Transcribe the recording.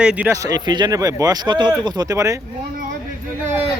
এই দুইটা ফ্রিজিয়ানের বয়স কত হতে পারে? মনে হয় বেশি।